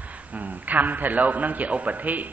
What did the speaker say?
ខន្ធលោកនឹងជាឧបធិ។